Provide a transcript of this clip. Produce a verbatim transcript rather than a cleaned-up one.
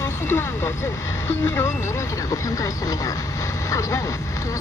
시도한 것은 흥미로운 노력이라고 평가했습니다. 하지만 두